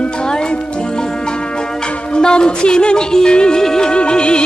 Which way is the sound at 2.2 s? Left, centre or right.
Left.